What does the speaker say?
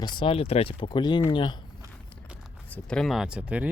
Версалі, третє покоління. Це 13 рік.